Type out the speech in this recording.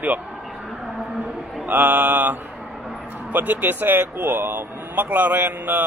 Được. Phần thiết kế xe của McLaren.